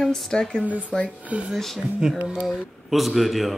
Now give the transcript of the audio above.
I'm stuck in this like position or mode. What's good, y'all?